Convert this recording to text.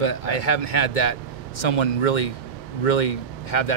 But I haven't had that someone really, really have that.